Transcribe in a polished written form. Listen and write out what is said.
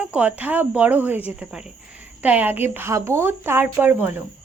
কথা বড় হয়ে যেতে পারে, তাই আগে ভাবো, তারপর বলো।